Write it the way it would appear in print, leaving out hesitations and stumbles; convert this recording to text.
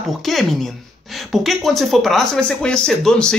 Por quê, menino? Porque quando você for pra lá, você vai ser conhecedor, não sei.